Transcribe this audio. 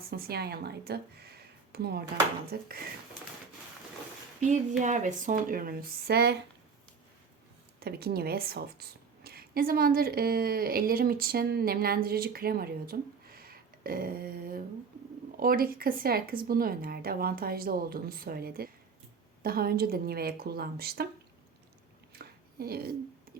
Yan yanaydı. Bunu oradan aldık. Bir diğer ve son ürünümüz ise tabii ki Nivea Soft. Ne zamandır ellerim için nemlendirici krem arıyordum. Oradaki kasiyer kız bunu önerdi. Avantajlı olduğunu söyledi. Daha önce de Nivea kullanmıştım.